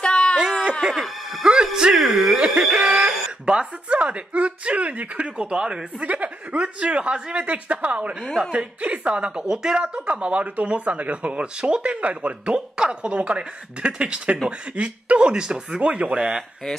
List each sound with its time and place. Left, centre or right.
0.0 s a sound: left
0.9 s music: centre
1.4 s speech: centre
2.3 s a woman's voice: right
2.6 s speech: centre
3.4 s speech: right
5.4 s a woman's voice: right
9.8 s speech: right
12.5 s a woman's voice: right
13.0 s a woman's voice: right